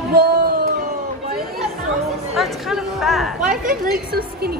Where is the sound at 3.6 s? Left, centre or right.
Right.